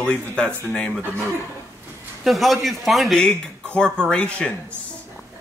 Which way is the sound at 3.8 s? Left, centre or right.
Centre.